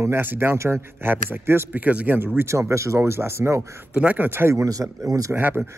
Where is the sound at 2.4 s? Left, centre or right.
Right.